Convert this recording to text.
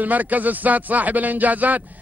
المركز السادس صاحب الإنجازات.